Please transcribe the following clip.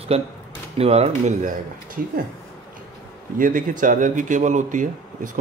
उसका निवारण मिल जाएगा। ठीक है, ये देखिए चार्जर की केबल होती है, इसको।